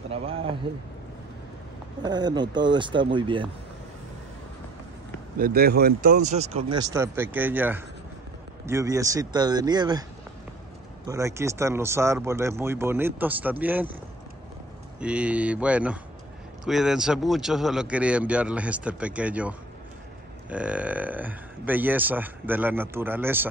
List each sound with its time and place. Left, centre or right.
0.1 s speech: centre
2.0 s speech: centre
5.4 s speech: right; by 10.0 s centre
11.1 s speech: centre
15.0 s speech: centre